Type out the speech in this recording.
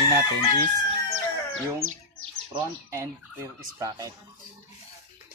Natin is yung front and rear sprocket.